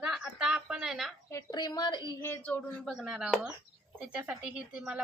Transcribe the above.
आता आपण आहे ना हे ट्रिमर हे जोडून बघणार आहोत. त्याच्यासाठी ही तुम्हाला.